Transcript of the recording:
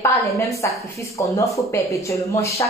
Par les mêmes sacrifices qu'on offre perpétuellement chaque